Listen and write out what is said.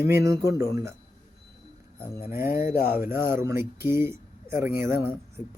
മീനൊന്നും കൊണ്ടുപോകണില്ല. അങ്ങനെ രാവിലെ 6 മണിക്ക് ഇറങ്ങിയതാണ്. ഇപ്പോൾ.